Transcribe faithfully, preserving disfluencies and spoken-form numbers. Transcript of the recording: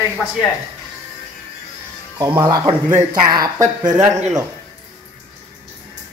Pas ya. Kok malah kon golek capet barang iki lho.